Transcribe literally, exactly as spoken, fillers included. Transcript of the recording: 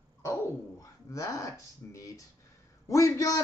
Oh, that's neat. We've got